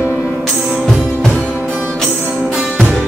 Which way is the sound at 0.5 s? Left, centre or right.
Centre.